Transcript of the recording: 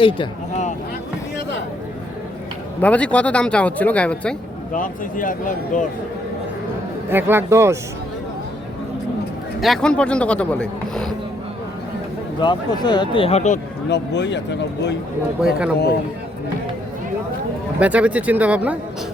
এইটা বাবাজি কত দাম চা হচ্ছিল গায়ে বাচ্চায়? দাম চাইছি 1,10,000। 1,10,000। এখন পর্যন্ত কত বলে? দাম করছে হাটত 90, 91। 90, 91। বেচা বেচি চিন্তা ভাবনা?